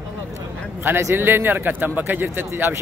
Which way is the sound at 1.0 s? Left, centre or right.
Right.